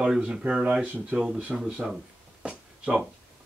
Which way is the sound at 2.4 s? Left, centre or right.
Centre.